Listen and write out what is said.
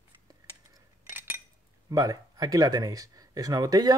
Vale, aquí la tenéis. Es una botella.